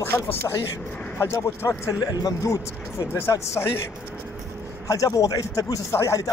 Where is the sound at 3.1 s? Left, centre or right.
Left.